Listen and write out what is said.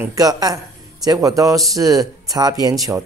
个啊，结果都是擦边球。